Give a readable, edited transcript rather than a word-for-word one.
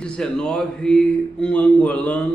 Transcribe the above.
19, um angolano.